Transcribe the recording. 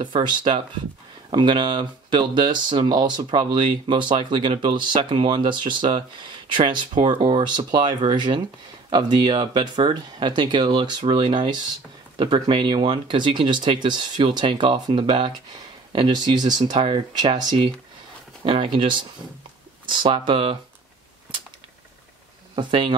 The first step. I'm gonna build this, and I'm also probably most likely gonna build a second one that's just a transport or supply version of the Bedford. I think it looks really nice, the Brickmania one, because you can just take this fuel tank off in the back and just use this entire chassis, and I can just slap a thing.